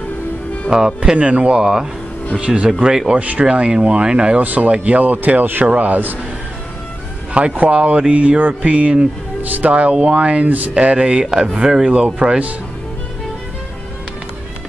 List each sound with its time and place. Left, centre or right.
0.7 s speech: centre
4.4 s speech: right
7.3 s speech: right